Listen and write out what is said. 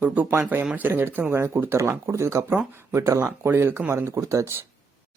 ஒரு 2.5 ml syringe எடுத்து நமக்கு கொடுத்துடலாம். கொடுத்ததுக்கப்புறம் விட்டுறலாம். கோழிகளுக்கு மருந்து கொடுத்தாச்சு.